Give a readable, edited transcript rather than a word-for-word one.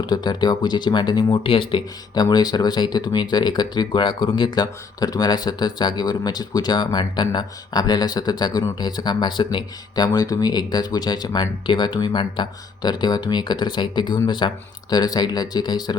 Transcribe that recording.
तर तेव्हा पूजेची मांडणी मोठी असते. त्यामुळे सर्व साहित्य तुम्ही जर एकत्रित गोळा करून घेतलं तर तुम्हाला सतत जागेवर म्हणजेच पूजा मांडताना आपल्याला सतत जागेवरून उठायचं काम भासत नाही. त्यामुळे तुम्ही एकदाच पूजाचे जेव्हा तुम्ही मांडता तर तेव्हा तुम्ही एकत्र साहित्य घेऊन बसा. तर साईडला जे काही सर्व.